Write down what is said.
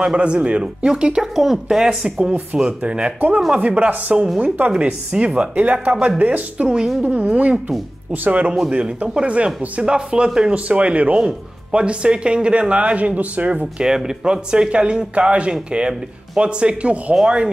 É brasileiro. E o que que acontece com o flutter, né? Como é uma vibração muito agressiva, ele acaba destruindo muito o seu aeromodelo. Então, por exemplo, se dá flutter no seu aileron, pode ser que a engrenagem do servo quebre, pode ser que a linkagem quebre, pode ser que o horn